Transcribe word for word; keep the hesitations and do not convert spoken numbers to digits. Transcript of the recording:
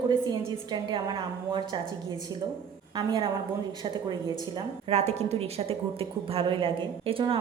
করে সিএনজি স্ট্যান্ডে আমার আম্মু আর চাচি গিয়েছিল, আমি আর আমার বোন রিক্সাতে করে গিয়েছিলাম। রাতে কিন্তু রিক্সাতে ঘুরতে খুব ভালোই লাগে, এজন্য।